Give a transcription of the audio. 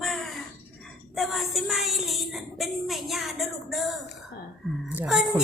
มา แต่ว่าสิมาอีหลีนั่นเป็นแม่ย่าเด้อลูกเด้อ ค่ะ เพิ่น